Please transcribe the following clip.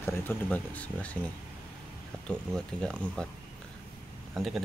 Itu di bagian sebelah sini. 1, 2, 3, 4. Nanti.